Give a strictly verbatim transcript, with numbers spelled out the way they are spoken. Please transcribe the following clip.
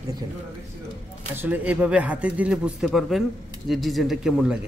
দেখেন আসলে এইভাবে হাতে দিলে বুঝতে পারবেন যে ডিজাইনটা কেমন লাগে।